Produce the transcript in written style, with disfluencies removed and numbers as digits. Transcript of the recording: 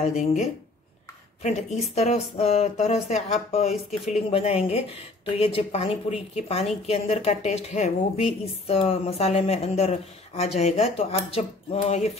डाल देंगे। फ्रेंड, इस तरह से आप इसकी फिलिंग बनाएंगे तो ये जो पानी पूरी के पानी के अंदर का टेस्ट है वो भी इस मसाले में अंदर आ जाएगा। तो आप जब ये